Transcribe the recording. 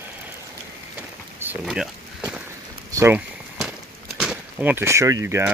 So yeah. So I want to show you guys.